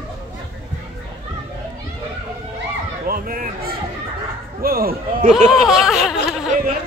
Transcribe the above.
Come on, Vance. Whoa. Hey,